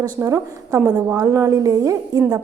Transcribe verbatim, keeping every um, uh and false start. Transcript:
கிருஷ்ணரும் தமது வாழ்நாளிலேயே இந்த.